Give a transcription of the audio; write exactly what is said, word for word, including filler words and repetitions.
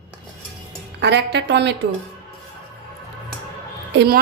আর একটা টমেটো। এই।